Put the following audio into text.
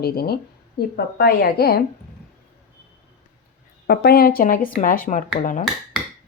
ಈ ಪಪ್ಪಾಯನ ಚೆನ್ನಾಗಿ ಸ್ಮ್ಯಾಶ್ ಮಾಡ್ಕೊಳ್ಳೋಣ.